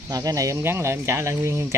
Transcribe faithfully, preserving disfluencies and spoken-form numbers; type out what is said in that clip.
Là cái này em gắn lại em trả lại nguyên.